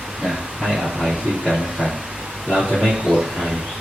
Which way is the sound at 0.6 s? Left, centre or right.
Centre.